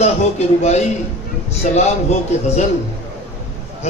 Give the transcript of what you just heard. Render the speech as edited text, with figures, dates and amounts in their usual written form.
हो कि रुबाई, सलाम हो कि गज़ल।